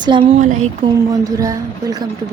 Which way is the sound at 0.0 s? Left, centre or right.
Centre.